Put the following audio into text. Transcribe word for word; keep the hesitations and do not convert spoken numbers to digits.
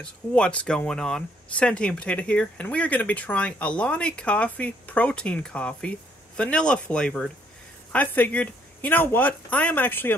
What's going on? Sentient Potato here, and we are going to be trying Alani Coffee Protein Coffee, vanilla flavored. I figured, you know what? I am actually a